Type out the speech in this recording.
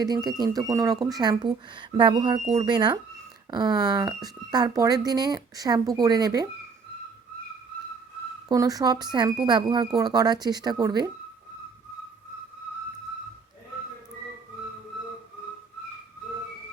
সেদিনকে কিন্তু কোনো রকম শ্যাম্পু ব্যবহার করবে না, তারপরের দিনে শ্যাম্পু করে নেবে। কোনো সফট শ্যাম্পু ব্যবহার করার চেষ্টা করবে।